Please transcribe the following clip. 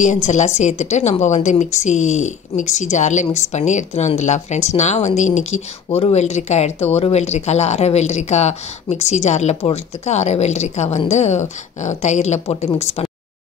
Ingredients எல்லாம் சேர்த்துட்டு நம்ம வந்து மிக்ஸி ஜாரில் மிக்ஸ் பண்ணி எடுத்துகிட்டு வந்துடலாம் ஃப்ரெண்ட்ஸ். நான் வந்து இன்றைக்கி ஒரு வெள்ளரிக்காய் எடுத்து ஒரு வெள்ளரிக்காயில் அரை வெள்ளரிக்காய் மிக்ஸி ஜாரில் போடுறதுக்கு அரை வெள்ளரிக்காய் வந்து தயிரில் போட்டு மிக்ஸ் பண்ண.